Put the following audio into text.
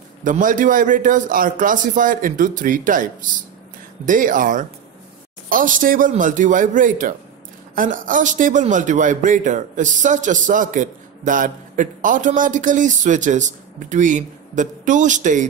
The multivibrators are classified into three types. They are astable multivibrator. An astable multivibrator is such a circuit that it automatically switches between the two states.